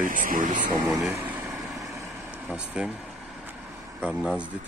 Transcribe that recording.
Исмоили Сомонӣ ҳастем, дар назди.